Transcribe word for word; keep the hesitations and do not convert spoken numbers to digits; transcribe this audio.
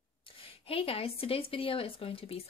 Hey guys, today's video is going to be